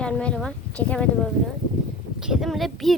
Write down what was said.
Merhaba. Çekemedim öbürünü. Kedimle bir.